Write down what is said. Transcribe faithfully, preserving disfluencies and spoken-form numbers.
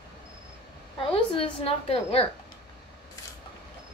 How is this not gonna work?